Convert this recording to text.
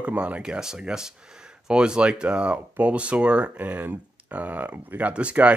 Pokemon, I guess. I've always liked Bulbasaur, and we got this guy.